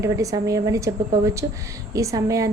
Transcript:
సమయం అని చెప్పుకోవచ్చు. ఈ సమయాన్ని.